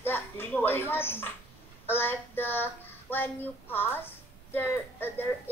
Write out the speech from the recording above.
Do you know what it is? Like the when you pause, there.